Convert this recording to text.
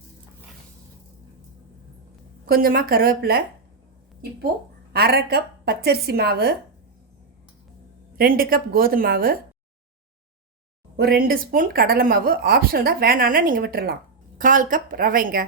கொஞ்சமாக கருவேப்பிலை. இப்போது அரை கப் பச்சரிசி மாவு, 2 கப் கோதுமை மாவு, ஒரு 2 ஸ்பூன் கடலை மாவு. ஆப்ஷனல் தான், வேணான்னா நீங்கள் விட்டுறலாம். 1/4 கப் ரவைங்க.